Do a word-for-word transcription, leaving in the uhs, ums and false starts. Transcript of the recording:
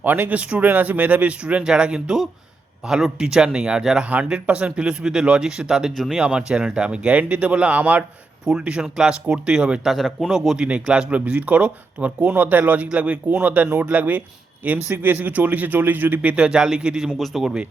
অনেক স্টুডেন্ট আছে, মেধাবী স্টুডেন্ট, যারা কিন্তু ভালো টিচার নেই, আর যারা হান্ড্রেড পার্সেন্ট ফিলোসফিতে লজিক, তাদের জন্যই আমার চ্যানেলটা। আমি গ্যারেন্টিতে বললাম, আমার ফুল টিউশন ক্লাস করতেই হবে, তাছাড়া কোনো গতি নেই। ক্লাসগুলো ভিজিট করো, তোমার কোন অধ্যায় লজিক লাগবে, কোন অধ্যায় নোট লাগবে, এমসিকিউ এসিকিউ চল্লিশে চল্লিশ যদি পেতে হয়, যা লিখে দিয়েছি মুখস্থ করবে।